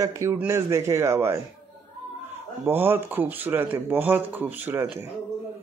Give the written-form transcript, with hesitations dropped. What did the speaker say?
Cuteness देखेगा भाई, बहुत खूबसूरत है, बहुत खूबसूरत है।